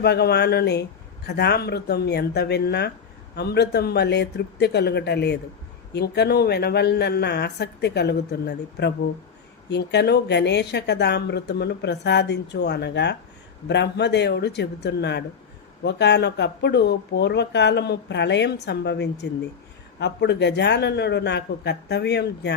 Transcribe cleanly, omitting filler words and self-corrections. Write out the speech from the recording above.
భగవానుని కథామృతం ఎంత విన్నా అమృతం వలె తృప్తి కలుగటలేదు. ఇంకనూ వినవలనన్న ఆసక్తి కలుగుతున్నది. ప్రభు, ఇంకనూ గణేశ కథామృతమును ప్రసాదించు అనగా బ్రహ్మదేవుడు చెబుతున్నాడు. ఒకానొకప్పుడు పూర్వకాలము ప్రళయం సంభవించింది. అప్పుడు గజాననుడు నాకు కర్తవ్యం.